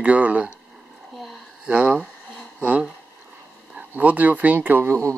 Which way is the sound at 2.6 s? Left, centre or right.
Centre.